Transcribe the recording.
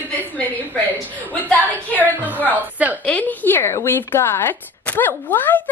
This mini fridge without a care in the world. So in here we've got, but why